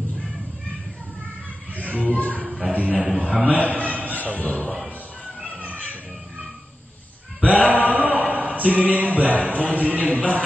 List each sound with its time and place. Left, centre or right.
2.0 s speech: left
2.7 s a man's voice: right
3.9 s a sound: left
4.4 s speech: left
5.4 s children playing: right
7.4 s speech: right
10.1 s speech: left